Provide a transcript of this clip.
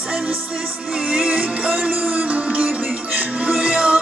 Sensizlik ölüm gibi rüya.